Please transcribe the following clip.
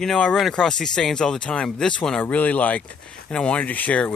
You know, I run across these sayings all the time. This one I really liked, and I wanted to share it with